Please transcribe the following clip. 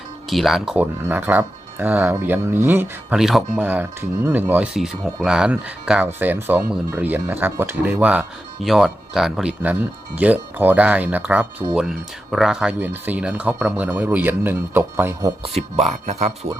กี่ล้านคนนะครับ เหรียญนี้ผลิตออกมาถึง 146 ล้าน920,000 เหรียญนะครับ ก็ถือได้ว่ายอดการผลิตนั้นเยอะพอได้นะครับ ส่วนราคา UNC นั้นเขาประเมินเอาไว้เหรียญหนึ่งตกไป 60 บาทนะครับส่วน